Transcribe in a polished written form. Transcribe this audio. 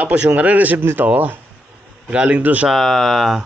Tapos yung nare-receive nito, galing dun sa